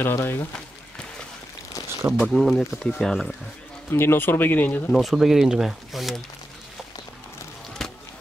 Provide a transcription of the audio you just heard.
शरारा आएगा। इसका बटन मुझे काफ़ी प्यारा लग रहा है। ये 900 रुपये की रेंज है सर। 900 रुपये की रेंज में है। हाँ जी।